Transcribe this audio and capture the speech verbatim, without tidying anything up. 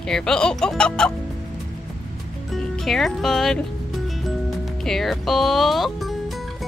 Careful. Oh, oh, oh, oh. Be careful. Careful.